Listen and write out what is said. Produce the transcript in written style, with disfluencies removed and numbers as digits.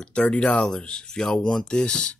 $30. If y'all want this,